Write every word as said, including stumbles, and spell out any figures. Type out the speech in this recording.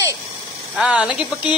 Ah, lagi pergi.